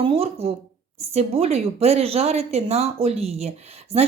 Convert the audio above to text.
Моркву з цибулею пережарити на олії.